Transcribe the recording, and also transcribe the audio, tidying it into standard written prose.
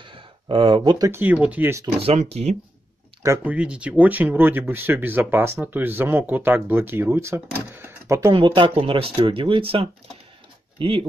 Вот такие вот есть тут замки. Как вы видите, очень вроде бы все безопасно. То есть замок вот так блокируется. Потом вот так он расстегивается. И